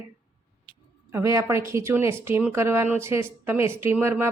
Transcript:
હવે આપણે ખીચુંને સ્ટીમ કરવાનું છે. તમે સ્ટીમરમાં.